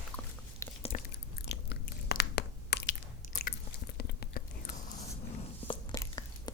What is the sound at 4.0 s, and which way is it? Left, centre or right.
Whispering, left.